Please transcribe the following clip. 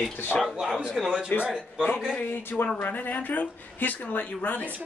The show. All right, well, I was going to let you write it, but okay. Hey, do you want to run it, Andrew? He's going to let you run it.